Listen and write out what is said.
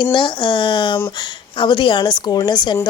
ഇന്ന് അവധിയാണ് സ്കൂളിന്. സെൻറ്റ്.